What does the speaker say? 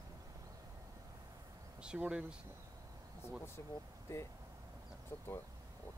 絞れるしね。ここ絞って、ちょっと。